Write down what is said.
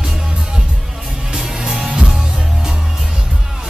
(no speech)